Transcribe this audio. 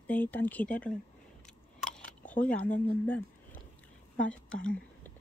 네, 일단 기대를 거의 안 했는데 맛있다.